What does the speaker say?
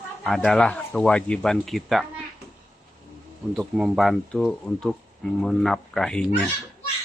Adalah kewajiban kita untuk membantu, untuk menafkahinya.